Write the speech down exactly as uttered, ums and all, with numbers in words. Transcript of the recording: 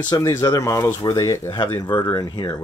Some of these other models where they have the inverter in here.